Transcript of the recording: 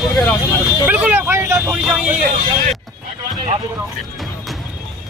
बिल्कुल FIR दर्ज होनी चाहिए ये।